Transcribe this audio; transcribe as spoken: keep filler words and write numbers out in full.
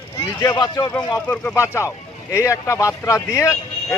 নিজে বাঁচো এবং অপরকে বাঁচাও, এই একটা বার্তা দিয়ে।